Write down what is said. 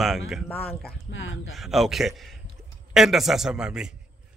Manga. Manga. Manga. Okay, enda sasa mami.